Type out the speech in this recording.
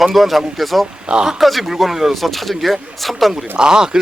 전두환 장군께서 끝까지 물건을 열어서 찾은 게 삼땅굴입니다. 아,